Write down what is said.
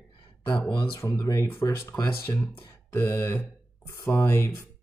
That was from the very first question, the 5.